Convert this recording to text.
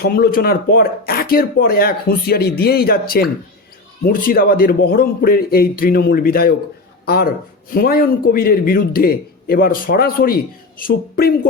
সমালোচনার পর একের পর এক হুঁশিয়ারি দিয়েই যাচ্ছেন মুর্শিদাবাদের বহরমপুরের এই তৃণমূল বিধায়ক। আর হুমায়ুন কবিরের বিরুদ্ধে এবার সরাসরি সুপ্রিম।